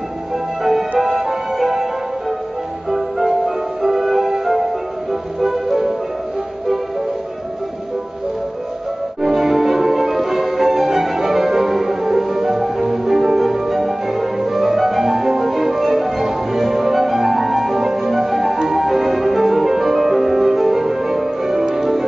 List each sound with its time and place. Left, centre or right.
0.7 s music: centre
9.2 s music: centre